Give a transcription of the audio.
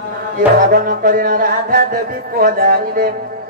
ଏ ଭାବନ କରିଣ Radha ଦେବୀ ପଲାଇଲେ।